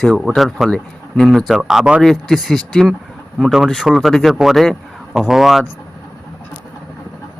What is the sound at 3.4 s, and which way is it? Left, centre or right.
A man's voice, centre.